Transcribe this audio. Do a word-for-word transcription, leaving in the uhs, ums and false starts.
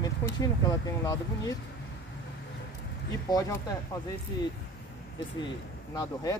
Contínuo, que ela tem um nado bonito e pode fazer esse, esse nado reto.